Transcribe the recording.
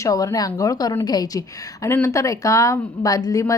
शॉवरने आंघोळ करून घ्यायची आणि नंतर एका बादलीमध्ये.